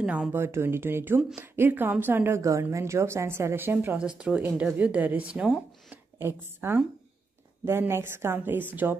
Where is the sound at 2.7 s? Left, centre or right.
Right.